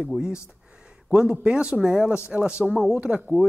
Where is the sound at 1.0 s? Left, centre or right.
Centre.